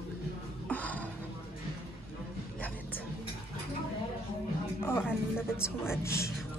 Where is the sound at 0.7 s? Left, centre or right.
Centre.